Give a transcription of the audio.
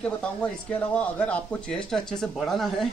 बताऊंगा। इसके अलावा अगर आपको चेस्ट अच्छे से बढ़ाना है।